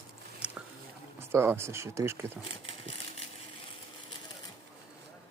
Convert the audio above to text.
Осталося ще трішки там.